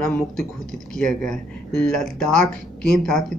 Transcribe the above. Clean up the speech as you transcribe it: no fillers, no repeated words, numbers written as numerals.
मुक्त घोषित किया गया है। लद्दाख केंद्र शासित।